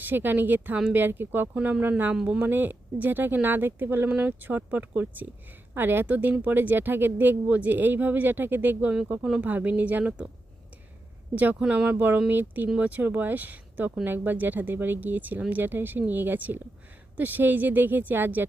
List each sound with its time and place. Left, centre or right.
0.0 s speech: right
11.9 s speech: right
12.6 s speech: centre
12.9 s speech: right